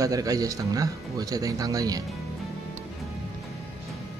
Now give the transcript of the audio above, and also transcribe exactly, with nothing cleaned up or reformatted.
Tarik aja setengah buat setting tangganya.